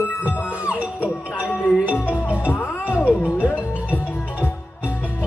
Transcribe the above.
ลุกขึ้นมายิ่งตกใจหนี อ้าว